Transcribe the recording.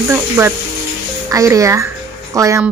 Itu buat air ya. Kalau yang